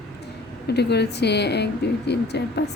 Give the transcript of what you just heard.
এটা করেছি 1 2 3 4 5।